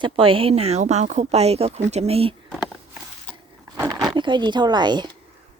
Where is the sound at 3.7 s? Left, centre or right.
Centre.